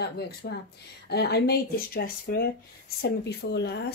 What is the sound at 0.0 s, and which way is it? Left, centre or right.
Speech, left.